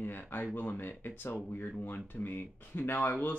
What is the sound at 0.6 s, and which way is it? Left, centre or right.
Speech, left.